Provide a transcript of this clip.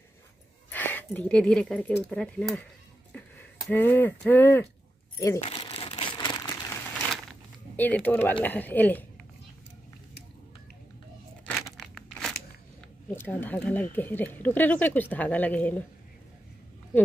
धीरे धीरे करके उतरत हे ना। हाँ, हाँ, ये दे, ये दे तोर वाला है, ये ले। का धागा लग गए रे, रुक रे, रुक रे, कुछ धागा लगे हे एमा।